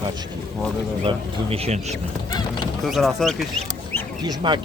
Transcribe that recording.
Paczki. Młode, dobra. Dwumiesięczne. Co za rasa? Jakieś? Piżmaki.